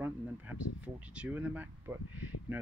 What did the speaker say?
Front and then perhaps a 42 in the back, but you know,